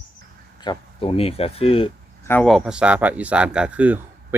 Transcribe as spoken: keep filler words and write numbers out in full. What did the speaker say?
ครับตรงนี้ก็คือข้าวเว้าภาษาภาคอีสานก็คือ